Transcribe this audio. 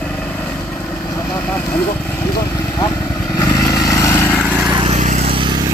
అనుకో అనుకో.